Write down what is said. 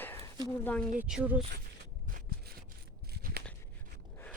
Buradan geçiyoruz.